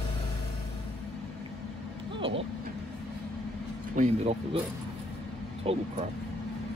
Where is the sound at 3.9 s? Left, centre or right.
Right.